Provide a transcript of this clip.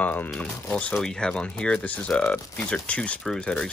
Also, you have on here, these are two sprues that are